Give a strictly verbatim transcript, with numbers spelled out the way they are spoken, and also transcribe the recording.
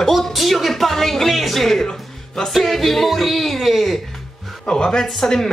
Oddio che parla inglese! Devi morire! Oh, ma pensa di me.